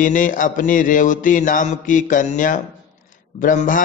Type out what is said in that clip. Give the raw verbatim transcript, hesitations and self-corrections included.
ने अपनी रेवती नाम की कन्या ब्रह्मा।